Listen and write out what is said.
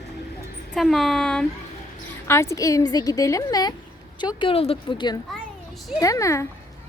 Tamam. Artık evimize gidelim mi? Çok yorulduk bugün. Değil mi?